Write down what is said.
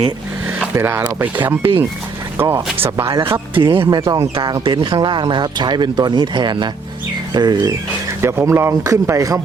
เวลาเราไปแคมปิ้งก็สบายแล้วครับ ทีนี้ไม่ต้องกางเต็นท์ข้างล่างนะครับ ใช้เป็นตัวนี้แทนนะ เออเดี๋ยวผมลองขึ้นไปข้าง